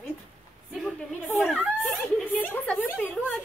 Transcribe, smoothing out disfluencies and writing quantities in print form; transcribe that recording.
Sí, porque mira, qué cosa bien peluda.